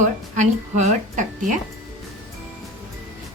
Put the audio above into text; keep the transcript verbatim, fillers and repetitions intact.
आणि हळद टाकते.